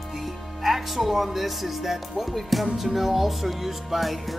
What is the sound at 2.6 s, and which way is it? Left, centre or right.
Music, centre.